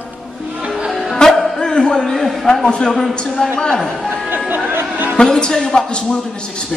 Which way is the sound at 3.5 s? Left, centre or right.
Left.